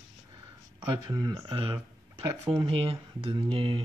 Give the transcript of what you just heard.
Open a platform here, the new